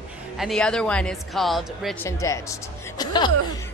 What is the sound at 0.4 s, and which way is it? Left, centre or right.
Speech, centre.